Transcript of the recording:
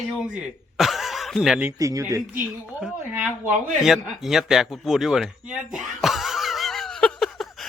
อยู่จังซี่ แน่นจริงๆอยู่ติ จริงๆโอ้ยหาหัวเว้ย เฮียเฮียแตกปูดๆอยู่บ่เนี่ย เฮีย